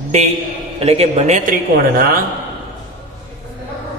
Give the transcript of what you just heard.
એટલે કે બંને ત્રિકોણના.